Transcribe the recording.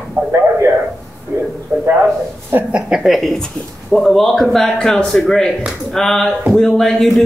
I got you. It's fantastic. Right. Well, welcome back, Councillor Gray. We'll let you do.